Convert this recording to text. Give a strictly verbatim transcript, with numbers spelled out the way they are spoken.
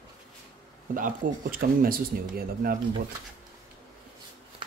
मतलब आपको कुछ कमी महसूस नहीं होगी, तो अपने आप में बहुत।